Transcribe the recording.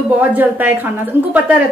बहुत जलता है खाना, उनको पता रहता।